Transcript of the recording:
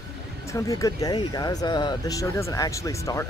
It's gonna be a good day, guys. This show doesn't actually start